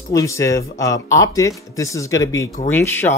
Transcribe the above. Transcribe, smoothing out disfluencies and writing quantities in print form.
Exclusive optic. This is going to be Greenshot.